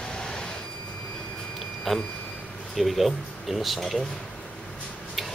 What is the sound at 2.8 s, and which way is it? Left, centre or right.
Speech, centre.